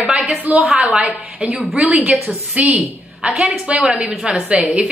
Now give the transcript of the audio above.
Everybody gets a little highlight and you really get to see. I can't explain what I'm even trying to say. If